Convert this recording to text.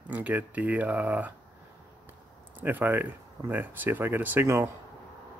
And get the, I'm gonna see if I get a signal.